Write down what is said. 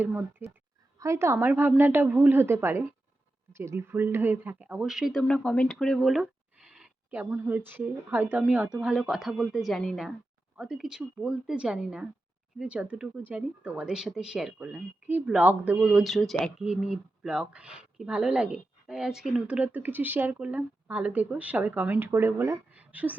মধ্যে। হয়তো আমার ভাবনাটা ভুল হতে পারে, যদি ভুল হয়ে থাকে অবশ্যই তোমরা কমেন্ট করে বলো কেমন হয়েছে। হয়তো আমি অত ভালো কথা বলতে জানি না, অত কিছু বলতে জানি না, কিন্তু যতটুকু জানি তোমাদের সাথে শেয়ার করলাম। কি ব্লগ দেবো রোজ রোজ একঘেয়েমি ব্লগ কি ভালো লাগে? তাই আজকে নতুনত্ব কিছু শেয়ার করলাম। ভালো থেকো সবাই, কমেন্ট করে বলো। সুস্থ।